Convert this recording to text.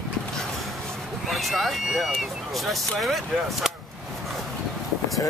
Want to try? Yeah, let's do it. Should I slam it? Yeah, slam it.